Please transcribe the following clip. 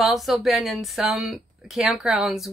Also been in some campgrounds.